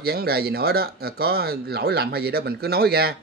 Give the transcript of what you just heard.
Vấn đề gì nữa đó, có lỗi lầm hay gì đó mình cứ nói ra.